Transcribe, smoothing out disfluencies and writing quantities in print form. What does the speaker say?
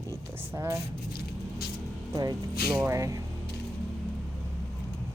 Dito sa third floor.